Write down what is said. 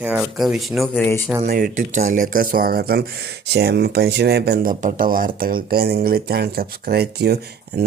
പ്രേക്ഷകർക്ക് വിഷ്ണു ക്രിയേഷൻ എന്ന യൂട്യൂബ് ചാനലിലേക്ക് സ്വാഗതം. ക്ഷേമ പെൻഷനുമായി ബന്ധപ്പെട്ട വാർത്തകൾക്ക് നിങ്ങൾ ഈ ചാനൽ സബ്സ്ക്രൈബ് ചെയ്യൂ.